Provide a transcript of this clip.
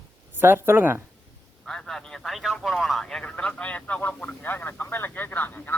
Sir சொல்லுங்கள். Sir, நீங்க சனிக்கிழமை போட வேணாம். எனக்கு 2 நாள் டைம் எக்ஸ்ட்ரா கூட போட்டுக்கங்க. எனக்கு கம்பெனில கேக்குறாங்க. ஏன்னா.